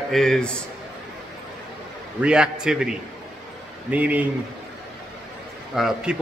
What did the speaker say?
Is reactivity, meaning people.